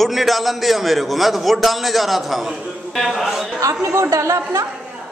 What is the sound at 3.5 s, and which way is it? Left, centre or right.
Speech, right.